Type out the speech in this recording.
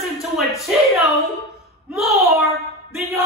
To a Cheeto more than your